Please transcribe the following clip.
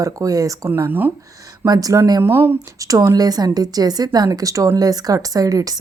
వరకు వేసుకున్నాను. మధ్యలోనేమో stone Lay's అంటించేసి దానికి స్టోన్ లేస్కి అటు సైడ్ ఇటు.